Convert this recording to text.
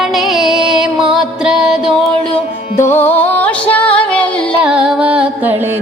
ಮಾತ್ರದೋಳು ದೋಷವೆಲ್ಲವ ಕಳೆ.